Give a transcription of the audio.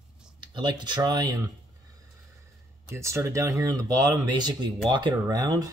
I like to try and get started down here in the bottom, basically walk it around.